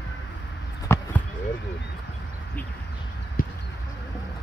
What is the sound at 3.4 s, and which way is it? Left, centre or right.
Pigeon, left.